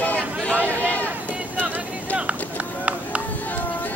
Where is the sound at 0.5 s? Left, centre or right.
Right.